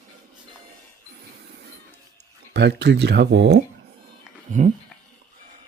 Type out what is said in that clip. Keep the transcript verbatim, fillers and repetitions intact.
발길질하고, 응?